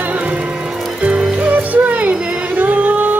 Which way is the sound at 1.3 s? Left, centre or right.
Right.